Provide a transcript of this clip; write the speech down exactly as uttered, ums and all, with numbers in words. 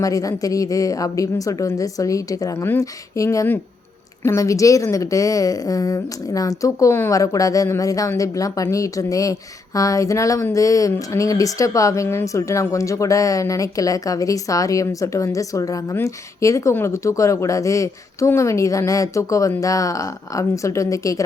மாதிரி தான் தெரியுது அப்படின்னு சொல்லிட்டு வந்து சொல்லிகிட்டு இருக்கிறாங்க. இங்கே நம்ம விஜய் இருந்துக்கிட்டு, நான் தூக்கம் வரக்கூடாது அந்த மாதிரி தான் வந்து இப்படிலாம் பண்ணிக்கிட்டு இருந்தேன், இதனால் வந்து நீங்கள் டிஸ்டர்ப் ஆவீங்கன்னு சொல்லிட்டு நான் கொஞ்சம் கூட நினைக்கல காவேரி, சாரி அப்படின்னு சொல்லிட்டு வந்து சொல்கிறாங்க. எதுக்கு உங்களுக்கு தூக்கம் வரக்கூடாது, தூங்க வேண்டியது தானே தூக்கம் வந்தால் அப்படின்னு சொல்லிட்டு வந்து கேட்குறாங்க.